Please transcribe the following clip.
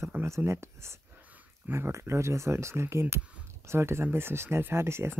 Auf einmal so nett ist. Oh mein Gott, Leute, wir sollten schnell gehen. Wir sollten jetzt ein bisschen schnell fertig essen.